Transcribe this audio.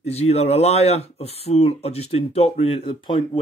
Is either a liar, a fool, or just indoctrinated to the point where.